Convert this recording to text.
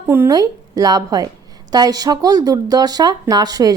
পুণ্যই লাভ হয়, তাই সকল দুর্দশা নাশ হয়ে।